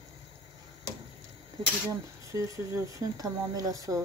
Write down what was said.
Tökəcəm, suyu süzülsün, tamamilə soğusun.